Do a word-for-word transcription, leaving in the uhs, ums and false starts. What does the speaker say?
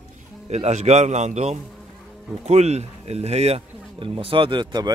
الأشجار اللي عندهم وكل اللي هي المصادر الطبيعية.